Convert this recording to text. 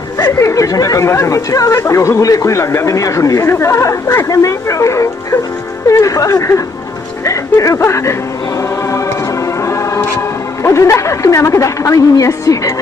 পেশেন্টের কনভালশন হচ্ছে, এই ওষুধগুলো এক্ষুনি লাগবে, আপনি নিয়ে আসুন গিয়ে। রূপা, রূপা, অর্জুনদা, তুমি আমাকে দাও, আমি গিয়ে নিয়ে আসছি।